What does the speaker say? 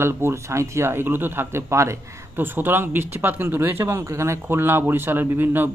জালালপুর, সাঁইথিয়া এগুলোতেও থাকতে পারে। তো সুতরাং বৃষ্টিপাত কিন্তু রয়েছে এবং এখানে খুলনা, বরিশালের বিভিন্ন